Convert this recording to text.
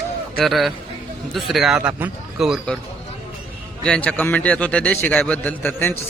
तर दुसरी गाय आता आपण कवर करू. ज्यांच्या कमेंट येत होत्या देशी गायबद्दल, तर त्यांच्या.